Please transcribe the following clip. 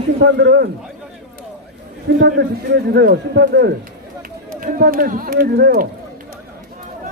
심판들 집중해 주세요. 심판들 집중해 주세요.